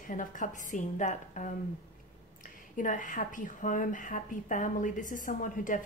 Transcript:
Ten of Cups scene, that, you know, happy home, happy family. This is someone who definitely